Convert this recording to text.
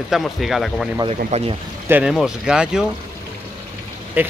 Necesitamos cigala como animal de compañía. Tenemos gallo.